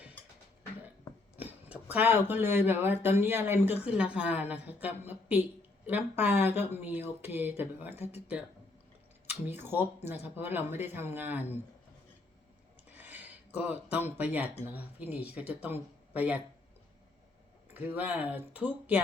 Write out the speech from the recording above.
กับข้าวก็เลยแบบว่า ตอนนี้อะไรมันก็ขึ้นราคานะคะกับกะปิน้ำปลาก็มีโอเค แต่แบบว่าถ้าจะมีครบนะคะ เพราะว่าเราไม่ได้ทำงาน ก็ต้องประหยัดนะคะพี่หนีก็จะต้องประหยัด คือว่าทุกอย่าง